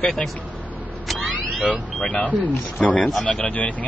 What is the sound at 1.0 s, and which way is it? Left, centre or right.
Vehicle, centre.